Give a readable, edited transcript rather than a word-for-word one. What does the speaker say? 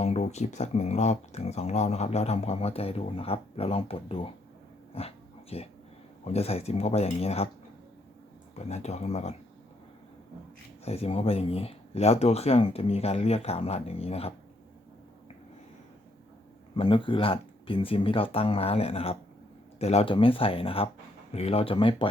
องดูคลิปสักหนึ่งรอบถึงสองรอบนะครับ แล้วทำความเข้าใจดูนะครับ แล้วลองปลดดู อ่ะโอเค ผมจะใส่ซิมเข้าไปอย่างนี้นะครับ เปิดหน้าจอขึ้นมาก่อน ใส่ซิมเข้าไปอย่างนี้ แล้วตัวเครื่องจะมีการเรียกถามรหัสอย่างนี้นะครับ มันก็คือรหัสพินซิมที่เราตั้งมาแหละนะครับ แต่เราจะไม่ใส่นะครับ หรือเราจะไม่ปล่อย